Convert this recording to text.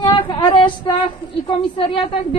Aresztach i komisariatach.